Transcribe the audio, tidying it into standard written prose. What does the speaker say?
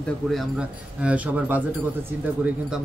করে আমরা সবার বাজেটের কথা চিন্তা করে কিন্তু।